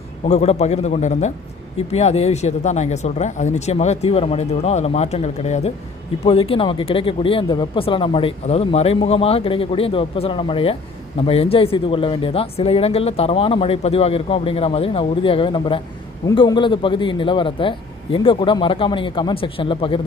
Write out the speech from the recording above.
உங்கள் கூட பகிர்ந்து கொண்டிருந்தேன். இப்பயும் அதே விஷயத்தை தான் நான் இங்கே சொல்கிறேன். அது நிச்சயமாக தீவிரமடைந்து விடும், அதில் மாற்றங்கள் கிடையாது. இப்போதைக்கு நமக்கு கிடைக்கக்கூடிய இந்த வெப்பசலன மழை, அதாவது மறைமுகமாக கிடைக்கக்கூடிய இந்த வெப்பசலன மழையை நம்ம என்ஜாய் செய்து கொள்ள வேண்டியதான். சில இடங்களில் தரமான மழை பதிவாக இருக்கும் அப்படிங்கிற மாதிரி நான் உறுதியாகவே நம்புகிறேன். உங்களது பகுதியின் நிலவரத்தை எங்கள் கூட மறக்காமல் நீங்கள் கமெண்ட் செக்ஷனில் பகிர்ந்து.